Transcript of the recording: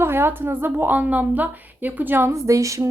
Hayatınızda bu anlamda yapacağınız değişimler.